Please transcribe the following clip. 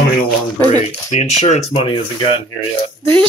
Coming along great. The insurance money hasn't gotten here yet. The